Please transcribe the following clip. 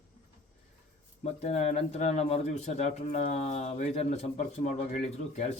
ಮತ್ತು ನಂತರ ನಾನು ಮರುದಿವಸ ಡಾಕ್ಟ್ರನ್ನ, ವೈದ್ಯರನ್ನ ಸಂಪರ್ಕ ಮಾಡುವಾಗ ಹೇಳಿದರು.